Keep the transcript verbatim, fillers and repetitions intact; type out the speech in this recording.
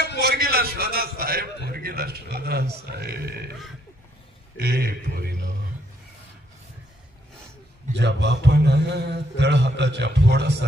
पोरगीला शोधा साहेब, पोरगीला शोधा साहेब. ए पोरीनो, ज्या बापानं तळहाताच्या फोडा.